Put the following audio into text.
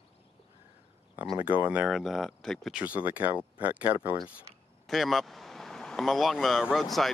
I'm gonna go in there and take pictures of the caterpillars. Okay, I'm along the roadside.